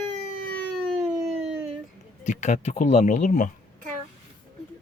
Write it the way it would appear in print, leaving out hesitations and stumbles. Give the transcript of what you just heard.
Dikkatli kullan, olur mu? Tamam.